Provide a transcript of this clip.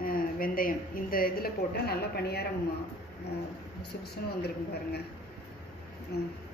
வெந்தயம் இந்த இதில் போட்டால் நல்லா பணியாரம் புசு புசுன்னு வந்திருக்கும் பாருங்கள்.